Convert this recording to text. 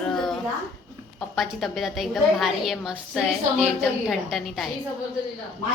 पप्पाची तब्येत आता एकदम भारी आहे, मस्त आहे, ते एकदम ठणठणीत आहे.